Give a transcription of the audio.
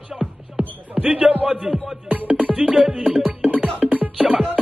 DJ Body, DJ Lee, Chama.